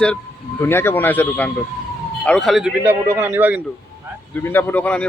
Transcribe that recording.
ধুনীয়াকৈ বনাইছে দোকানটো। আৰু খালি জুবিন দা ফটোখন আনিবা কিন্তু, জুবিন দা ফটোখন আনিবা।